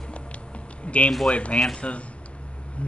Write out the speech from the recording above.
Game Boy Advances.